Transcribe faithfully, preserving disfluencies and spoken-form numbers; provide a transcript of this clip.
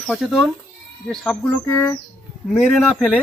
সচেতন যে সাপগুলোকে মেরে না ফেলে।